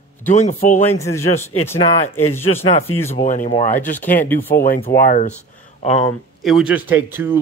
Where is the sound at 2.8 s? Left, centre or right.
Centre.